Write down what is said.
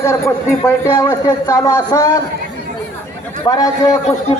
जर कुस्ती बैठ्या अवस्थेत चालू असेल, बऱ्याच वेळ कुस्ती.